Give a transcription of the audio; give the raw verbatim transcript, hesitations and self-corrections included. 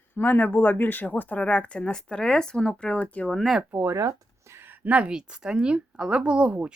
У мене була більше гостра реакція на стрес, воно прилетіло не поряд, на відстані, але було гучно.